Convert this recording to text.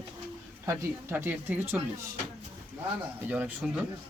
38 থেকে 40। এই যে অনেক সুন্দর।